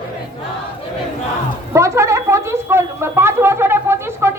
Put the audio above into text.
বছরে 5 বছরে 25 কোটি।